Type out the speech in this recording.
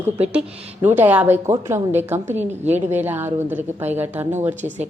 పెట్టి 150 కోట్ల ఉండే కంపెనీని 7,600కి పైగా టర్నోవర్ చేసే.